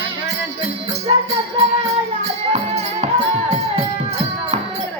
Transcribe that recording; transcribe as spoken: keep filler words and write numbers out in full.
என் தந்தையாரே.